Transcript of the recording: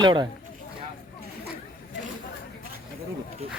അവിടെ.